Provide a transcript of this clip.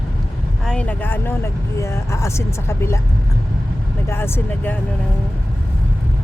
Ay, nag-aasin sa kabila. Nag-aasin, nag-aano ng.